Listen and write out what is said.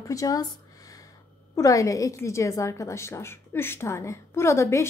Yapacağız. Burayla ekleyeceğiz arkadaşlar. 3 tane. Burada 5.